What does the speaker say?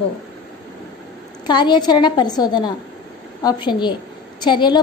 కార్యాచరణ పరిశోధన. Option A చర్యలో.